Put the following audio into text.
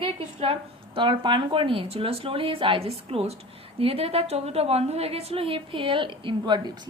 কিছুটা তরল পান করে নিয়েছিল। Slowly his eyes closed. ধীরে ধীরে তার চোখ দুটো বন্ধ হয়ে গেছিলো। He fell into a deep.